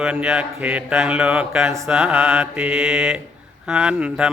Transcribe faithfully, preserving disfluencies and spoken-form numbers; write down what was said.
ญญาเขตังโลกัสสติ หันธ